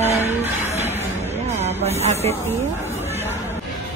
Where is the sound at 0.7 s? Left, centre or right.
Right.